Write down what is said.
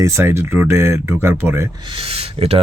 এই সাইড রোডে ঢোকার পরে এটা।